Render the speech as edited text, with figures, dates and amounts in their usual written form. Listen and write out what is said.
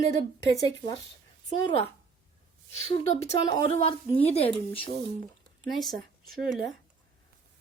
De petek var. Sonra şurada bir tane arı var. Niye devrilmiş oğlum bu? Neyse şöyle.